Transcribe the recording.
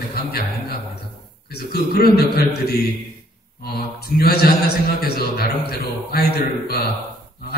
간 게 아닌가 합니다. 그래서 그런 역할들이 중요하지 않나 생각해서 나름대로 아이들과